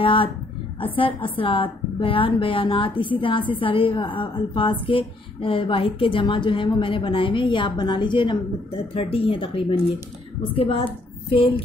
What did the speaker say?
आयात, असर असरात, बयान बयानात, इसी तरह से सारे अल्फाज के वाहिद के जमा जो हैं वो मैंने बनाए हुए हैं। ये आप बना लीजिए, 30 हैं तकरीबन ये। उसके बाद फ़ेल।